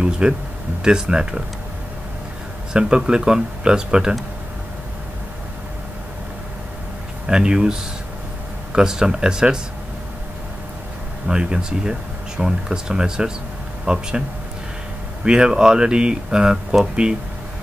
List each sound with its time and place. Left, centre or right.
0.2 s speech: centre
2.7 s speech: centre
7.2 s speech: centre
8.7 s speech: centre
11.2 s speech: centre
15.2 s speech: centre